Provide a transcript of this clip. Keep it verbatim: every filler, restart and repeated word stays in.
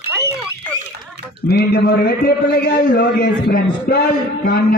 மீண்டும் ஒரு வெற்றி புள்ளிகள் லோகேஷ் ஃப்ரெண்ட்ஸ் டுவெல். கண்ணன்.